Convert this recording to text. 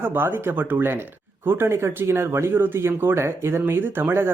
பாதிக்கப்பட்டுள்ளனர். கூட்டணி கட்சியினர் வலியுறுத்தியும் கூட இதன் மீது தமிழக